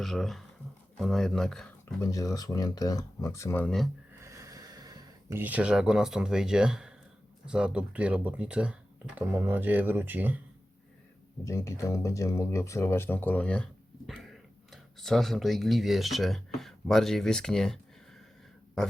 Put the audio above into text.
Że ona jednak tu będzie zasłonięte maksymalnie. Widzicie, że jak ona stąd wyjdzie, zaadoptuje robotnicę, to mam nadzieję wróci. Dzięki temu będziemy mogli obserwować tą kolonię. Z czasem to igliwie jeszcze bardziej wyschnie, a